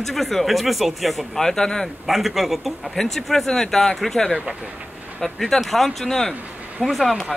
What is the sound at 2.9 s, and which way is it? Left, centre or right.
Speech, centre.